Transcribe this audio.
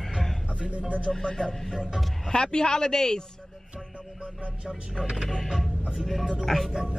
Happy holidays.